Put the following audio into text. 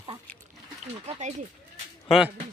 Ha.